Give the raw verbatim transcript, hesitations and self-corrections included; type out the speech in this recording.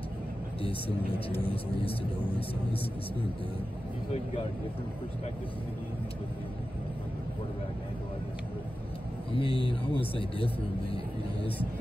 did similar drills we're used to doing, so it's, it's been good. Do you feel like you got a different perspective from the game, looking from the quarterback angle, I guess? I mean, I wouldn't say different, but you know, it's.